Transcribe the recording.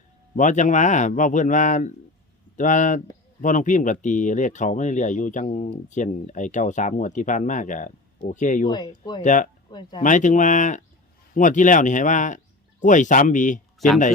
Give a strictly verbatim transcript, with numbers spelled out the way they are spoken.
บ่จังว่าเว้าเพื่อนว่าว่าพ่อน้องพิมพ์ก็ตีเลขเขามาเรื่อยๆอยู่จังเช่นไอ้เก้าสามงวดที่ผ่านมาก็โอเคอยู่ กล้วยกล้วย แต่ กล้วยสาม หมายถึงว่างวดที่แล้วนี่ให้ว่ากล้วยสามหวีเป็นได